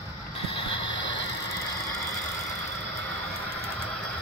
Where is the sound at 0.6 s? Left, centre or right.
Centre.